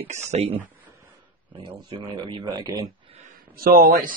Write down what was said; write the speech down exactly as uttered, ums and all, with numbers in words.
Exciting. Right, I'll zoom out a wee bit again. So let's